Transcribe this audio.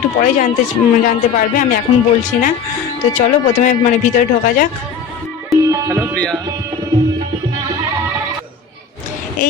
একটু পরেই জানতে জানতে পারবে, আমি এখন বলছি না। তো চলো প্রথমে মানে ভিতরে ঢোকা যাক। হ্যালো প্রিয়া। এই।